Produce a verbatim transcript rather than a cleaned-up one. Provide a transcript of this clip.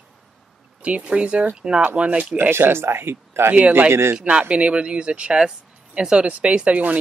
deep freezer, not one like you actually A chest. I hate, I hate yeah, like digging in. Not being able to use a chest. And so the space that we want to